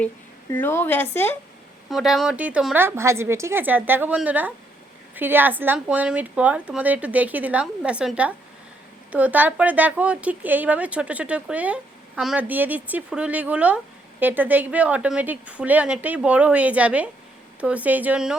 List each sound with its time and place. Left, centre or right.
0.5 s a woman's voice: centre